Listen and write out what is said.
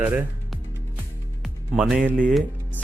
ಮನೆಯಲ್ಲಿಯೇ.